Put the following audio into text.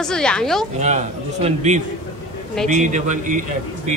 这是羊肉。 Yeah, this one beef. 没 B double E F beef.